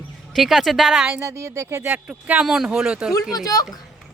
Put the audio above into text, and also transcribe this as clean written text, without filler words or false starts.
ঠিক আছে, দাঁড়া, আয়না দিয়ে দেখে যা একটু কেমন হলো তোর ক্লিপটা।